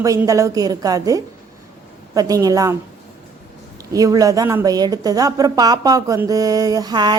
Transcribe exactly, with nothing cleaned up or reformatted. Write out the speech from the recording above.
இந்த அளவுக்கு இருக்காது. பார்த்தீங்களா, இவ்வளோ தான் நம்ம எடுத்தது. அப்புறம் பாப்பாவுக்கு வந்து ஹேர்.